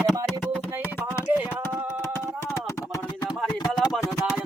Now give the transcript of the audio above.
મારી ભૂખ નહીં ભાંગે યાર. સમરણ વિના મારી તલબ ન થાય.